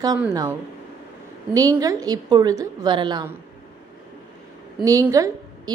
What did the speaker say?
Come now. நீங்கள் இப்பொழுது வரலாம். நீங்கள்.